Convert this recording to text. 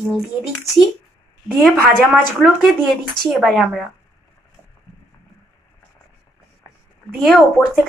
চিনি দিয়ে দিচ্ছি, দিয়ে ভাজা মাছগুলোকে দিয়ে দিচ্ছি এবারে আমরা। দিয়ে ওপর থেকে।